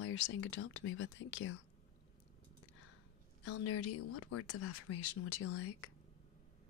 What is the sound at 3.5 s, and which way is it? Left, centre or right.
Speech, left.